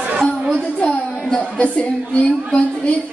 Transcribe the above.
What the same thing, but it.